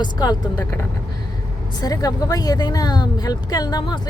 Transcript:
Bus కాలుతుంది అక్కడ అన్నారు. సరే గబగబా ఏదైనా హెల్ప్కి వెళ్దాము, అసలు.